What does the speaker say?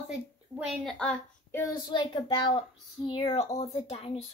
When it was like about here, all the dinosaurs.